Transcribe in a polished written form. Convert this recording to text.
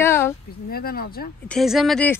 Al. Biz nereden alacağım? Teyzeme de.